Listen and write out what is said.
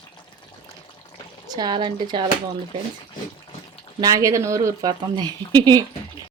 చాలా అంటే చాలా బాగుంది ఫ్రెండ్స్. నాకైతే నోరు ఊరిపోతుంది.